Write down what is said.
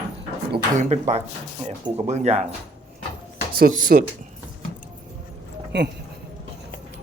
ดูพื้นเป็นปักเนี่ยปูกระเบื้องยาง สุดๆ